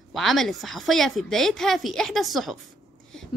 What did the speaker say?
وعملت صحفية في بدايتها في إحدى الصحف.